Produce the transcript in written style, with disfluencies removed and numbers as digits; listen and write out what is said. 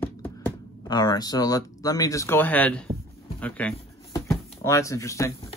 Alright, so let me just go ahead. Okay. Well, that's interesting.